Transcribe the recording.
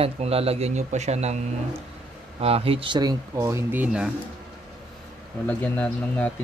Kung lalagyan nyo pa siya ng heat shrink o hindi na. So, lagyan na lang natin.